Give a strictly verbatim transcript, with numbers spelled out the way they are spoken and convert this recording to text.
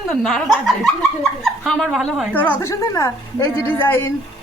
না, আরো বাজে। আমার ভালো হয়। তোর অত সুন্দর না, এই যে ডিজাইন।